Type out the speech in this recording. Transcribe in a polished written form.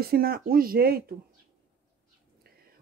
Ensinar o jeito.